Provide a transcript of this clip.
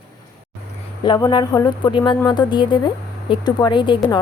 লবণ আর হলুদ পরিমাণ মতো দিয়ে দেবে। একটু পরেই দেখবে।